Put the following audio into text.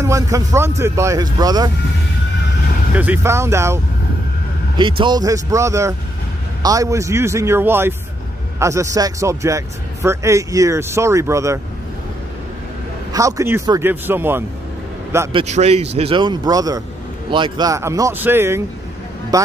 When confronted by his brother, because he found out, he told his brother, I was using your wife as a sex object for 8 years. Sorry, brother. How can you forgive someone that betrays his own brother like that? I'm not saying